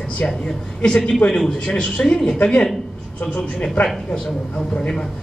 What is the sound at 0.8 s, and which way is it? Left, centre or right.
A man's voice, left.